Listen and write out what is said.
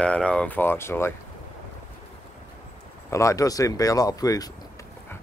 Yeah, no, unfortunately. And it does seem to be a lot of